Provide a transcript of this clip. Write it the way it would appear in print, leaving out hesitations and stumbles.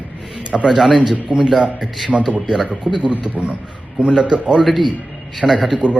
আপনারা জানেন যে কুমিল্লা একটি সীমান্তবর্তী এলাকা, খুবই গুরুত্বপূর্ণ। কুমিল্লাতে অলরেডি সেনাঘাঁটি করবার।